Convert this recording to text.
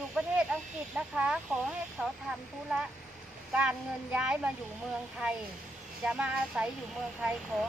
อยู่ประเทศอังกฤษนะคะ ขอให้เขาทำธุระ การเงินย้ายมาอยู่เมืองไทย จะมาอาศัยอยู่เมืองไทยขอ